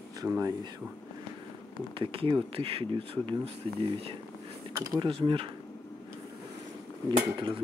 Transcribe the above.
Цена есть. Вот такие вот 1999. Какой размер? Где тут размер?